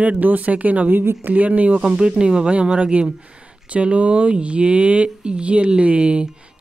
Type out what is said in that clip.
Minute 2 second, अभी भी clear नहीं हुआ, कंप्लीट नहीं हुआ भाई हमारा गेम। चलो ये ले।